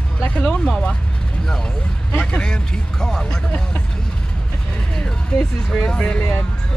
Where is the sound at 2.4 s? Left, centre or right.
Centre.